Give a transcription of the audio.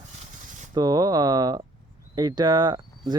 তো এইটা যে।